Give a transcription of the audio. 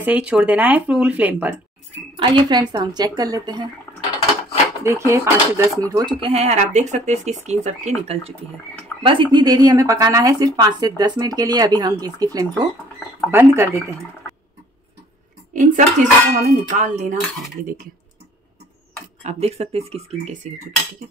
ऐसे ही छोड़ देना है फुल फ्लेम पर। आइए फ्रेंड्स हम चेक कर लेते हैं। देखिए 5 से 10 मिनट हो चुके हैं और आप देख सकते हैं इसकी स्किन सबकी निकल चुकी है। बस इतनी देर ही हमें पकाना है, सिर्फ 5 से 10 मिनट के लिए। अभी हम गैस की फ्लेम को बंद कर देते हैं। इन सब चीज़ों को हमें निकाल लेना है। ये देखिए आप देख सकते हैं इसकी स्किन कैसी हो चुकी है, ठीक है।